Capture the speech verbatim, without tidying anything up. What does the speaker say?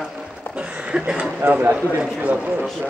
Dobra, tu bym siła.